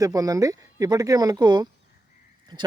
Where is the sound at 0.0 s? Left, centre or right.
Right.